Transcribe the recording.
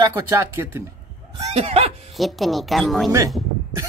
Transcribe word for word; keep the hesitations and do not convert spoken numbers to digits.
Chako cha ketni. Ketni kamonye.